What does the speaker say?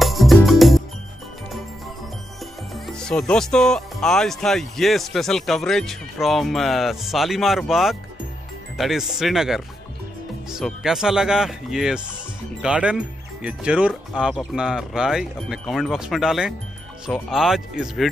सो दोस्तों, आज था ये special coverage from Shalimar Bagh, that is Srinagar. So कैसा लगा ये गार्डन, ये ज़रूर आप अपना राय अपने कमेंट बॉक्स में डालें। सो आज इस वीडियो।